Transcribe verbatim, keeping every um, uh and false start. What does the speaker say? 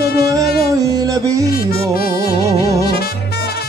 Ruego y le pido.